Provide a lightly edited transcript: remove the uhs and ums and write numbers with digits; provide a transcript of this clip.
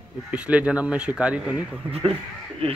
ये पिछले जन्म में शिकारी तो नहीं थे?